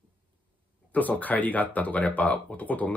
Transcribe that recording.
とその乖離があったとかで、やっぱ男と女。